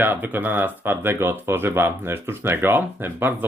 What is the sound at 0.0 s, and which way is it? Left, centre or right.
Speech, right.